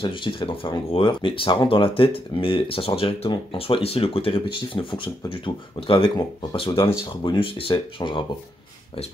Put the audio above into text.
Du titre et d'en faire un grower, mais ça rentre dans la tête, mais ça sort directement. En soi, ici, le côté répétitif ne fonctionne pas du tout. En tout cas avec moi. On va passer au dernier titre bonus et ça changera pas. Allez, c'est